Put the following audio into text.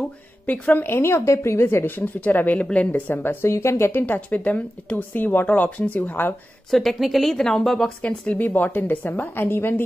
Pick from any of their previous editions which are available in December. So you can get in touch with them to see what all options you have. So technically the November box can still be bought in December, and even the